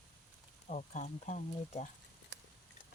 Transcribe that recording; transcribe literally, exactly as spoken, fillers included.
ออกข้างทางเลยจ้ะ